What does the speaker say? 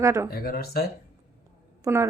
11। 11 আর 4? 15।